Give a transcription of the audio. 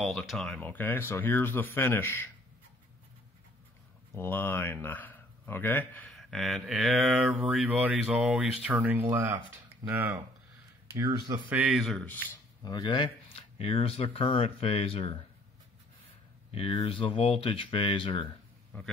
All the time, okay? So here's the finish line, okay? And everybody's always turning left. Now, here's the phasors, okay? Here's the current phasor. Here's the voltage phasor.